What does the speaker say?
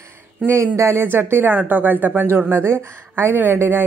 ഇനി ഇൻഡാലിയ ചട്ടിയിലാണ് കേട്ടോ കൽത്തപ്പം ചുടുന്നത്. അതിന് വേണ്ടി ഞാൻ